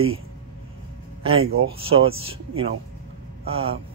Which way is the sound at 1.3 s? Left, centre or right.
Right.